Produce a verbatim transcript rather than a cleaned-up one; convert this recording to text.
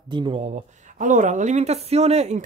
di nuovo. Allora, l'alimentazione.